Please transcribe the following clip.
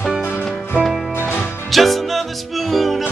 Just another spoon.